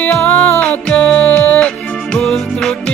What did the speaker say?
আঁকে, ভুল ত্রুটি।